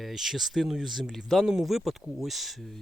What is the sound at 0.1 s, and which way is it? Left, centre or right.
Speech, centre.